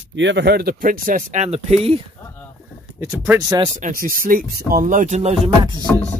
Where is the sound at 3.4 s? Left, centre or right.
Centre.